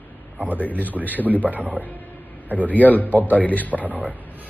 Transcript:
আমাদের ইলিশগুলি সেগুলি পাঠানো হয়, একদম রিয়াল পদ্মার ইলিশ পাঠানো হয়।